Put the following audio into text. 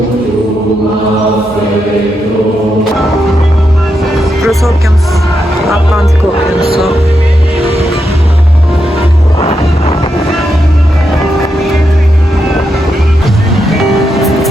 Burası okyanus. Atlantik Okyanusu.